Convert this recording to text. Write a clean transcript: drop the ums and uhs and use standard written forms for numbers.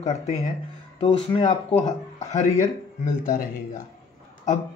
करते हैं तो उसमें आपको हर ईयर मिलता रहेगा। अब।